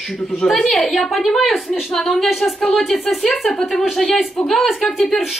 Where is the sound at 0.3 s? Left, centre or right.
Centre.